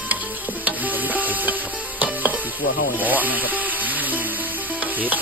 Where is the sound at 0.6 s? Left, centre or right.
Right.